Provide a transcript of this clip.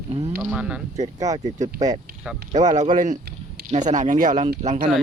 ประมาณนั้น 79 7.8 ครับ แต่ว่าเราก็เล่นในสนามอย่างเดียวหลังถนน